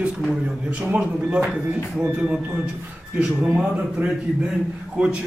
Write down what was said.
Району. Якщо можна, будь ласка, зв'яжіться з Валентином Антоновичем, скажіть, що громада третій день хоче.